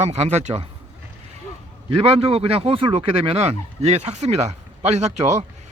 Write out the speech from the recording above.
한번 감쌌죠. 일반적으로 그냥 호스를 놓게 되면은 이게 삭습니다. 빨리 삭죠.